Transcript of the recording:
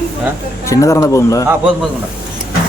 சின்னதாக இருந்தால் போதுங்களா? ஆ, போதும் போதும் கொண்டா.